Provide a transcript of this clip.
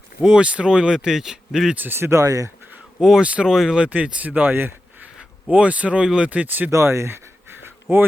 Ось рой летить, дивіться, сідає. Ось рой летить, сідає. Ось рой летить, сідає. Ось.